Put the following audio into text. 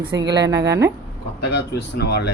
Single అయినా కానీ. కొత్తగా చూస్తున్న వాళ్ళు.